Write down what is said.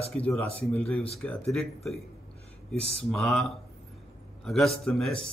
की जो राशि मिल रही उसके अतिरिक्त इस माह अगस्त में।